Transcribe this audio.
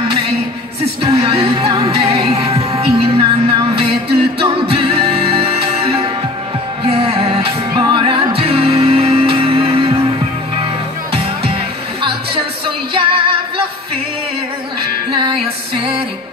Mig. Sen står jag utan dig. Ingen annan vet utom du. Yeah, bara du. Allt känns så jävla fel när jag ser dig.